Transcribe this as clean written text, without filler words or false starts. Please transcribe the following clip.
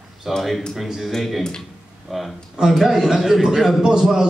So I hope he brings his A game. Okay, you know, Boswell.